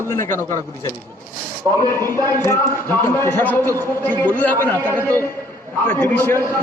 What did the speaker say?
বললে না কেন কারা গুলি চালিয়েছে? প্রশাসক তো ঠিক বললে হবে না, তাকে তো একটা জুডিশিয়াল।